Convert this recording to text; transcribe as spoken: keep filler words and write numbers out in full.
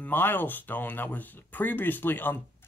Milestone that was previously